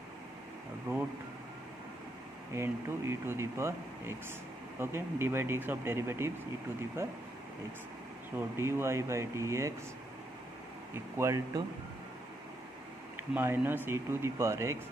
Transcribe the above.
Root into e to the power x. Okay, d by dx of derivatives e to the power x. So dy by dx equal to minus e to the power x.